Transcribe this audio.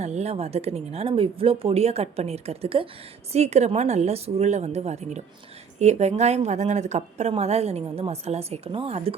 நல்லா வதக்குனிங்கன்னா நம்ம இவ்வளோ பொடியாக கட் பண்ணியிருக்கிறதுக்கு சீக்கிரமாக நல்லா சுருளை வந்து வதங்கிடும். வெங்காயம் வதங்கினதுக்கு அப்புறமா தான் இதில் நீங்கள் வந்து மசாலா சேர்க்கணும். அதுக்கு.